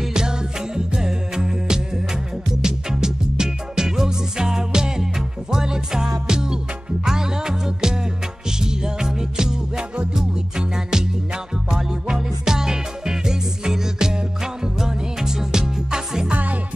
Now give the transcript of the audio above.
Love you, girl. Roses are red, violets are blue. I love the girl, she loves me too. We are gonna do it in a neat knock, polly wally style. This little girl come running to me. I say I.